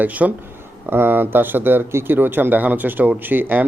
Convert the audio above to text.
Collection. তার সাথে আর কি কি রয়েছে আমি দেখানোর চেষ্টা করছি।